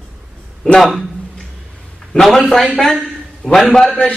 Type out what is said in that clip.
Now, normal frying pan, 1 bar pressure.